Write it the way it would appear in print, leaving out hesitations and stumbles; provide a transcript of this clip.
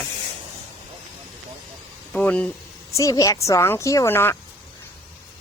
ปูนซีแพ็ค 2 คิวเนาะ